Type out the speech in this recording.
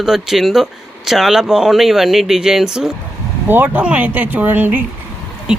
వచ్చిందో, చాలా బాగున్నాయి ఇవన్నీ డిజైన్స్. బోటం అయితే చూడండి.